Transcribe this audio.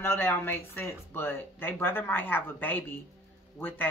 Know that don't make sense, but they brother might have a baby with that.